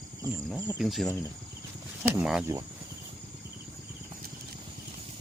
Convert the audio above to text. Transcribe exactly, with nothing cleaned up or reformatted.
อหย่างเนาะเป็นสีอะไรเนี่ย ให้หมาอยู่วะ